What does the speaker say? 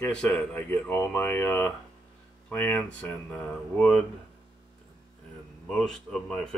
I said, I get all my plants and wood and most of my